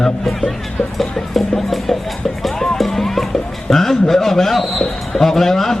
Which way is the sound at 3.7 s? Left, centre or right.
Centre.